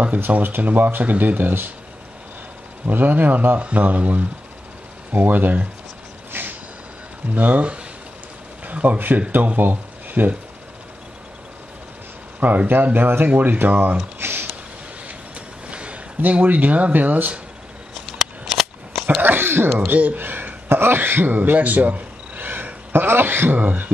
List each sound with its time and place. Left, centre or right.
0.4 s speech: right
2.9 s speech: right
6.3 s a sound: right
7.3 s speech: right
12.4 s speech: right
14.2 s a sound: right
15.0 s train: right
16.2 s speech: right
18.1 s a sound: centre
19.2 s a sound: right
19.9 s speech: right
20.6 s speech: right
22.9 s speech: right
23.5 s speech: right